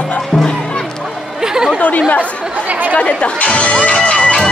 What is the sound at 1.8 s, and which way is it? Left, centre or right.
Chatter, left.